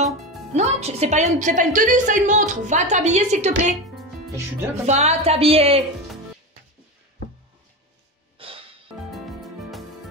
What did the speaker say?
Non, c'est pas une tenue, c'est une montre. Va t'habiller, s'il te plaît. Mais je suis bien comme ça. Va t'habiller.